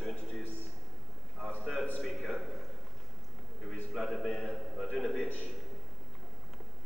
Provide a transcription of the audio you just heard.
To introduce our third speaker, who is Vladimir Radunovic.